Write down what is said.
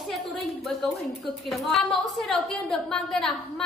Xe Touring với cấu hình cực kỳ là ngon. Mẫu xe đầu tiên được mang tên là.